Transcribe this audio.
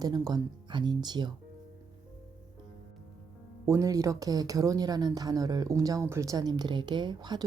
건 아닌지요. 오늘 이렇게 결혼이라는 단어를 웅장한 불자님들에게 화두.